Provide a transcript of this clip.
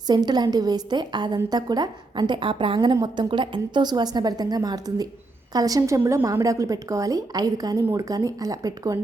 Scent లాంటివి వేస్తే అదంతా కూడా అంటే ఆ ప్రాంగణం మొత్తం కూడా ఎంతో సువాసన భరితంగా మారుతుంది. కలశం చెంబులో మామిడాకులు పెట్టుకోవాలి. 5 కానీ 3 కానీ అలా పెట్టుకోండి.